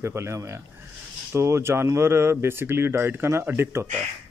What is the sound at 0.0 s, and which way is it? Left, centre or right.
Speech, right.